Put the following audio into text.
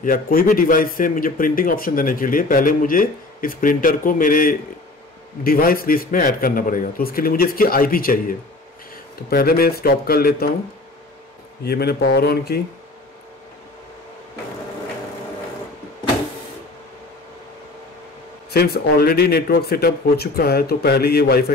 या कोई भी डिवाइस से मुझे प्रिंटिंग ऑप्शन देने के लिए पहले मुझे इस प्रिंटर को मेरे डिवाइस लिस्ट में ऐड करना पड़ेगा। तो उसके लिए मुझे इसकी आईपी चाहिए। तो पहले मैं स्टॉप कर लेता हूँ। ये मैंने पावर ऑन की। Since already network setup हो चुका है तो पहले ये वाईफाई।